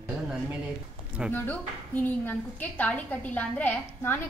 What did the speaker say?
ಎಲ್ಲ ನನ್ನ ಮೇಲೆ. ನೋಡು, ನೀನ್ ಈಗ ನನ್ನ ಕುತ್ತಿಗೆ ತಾಳಿ ಕಟ್ಟಿಲ್ಲ ಅಂದ್ರೆ ನಾನೇ.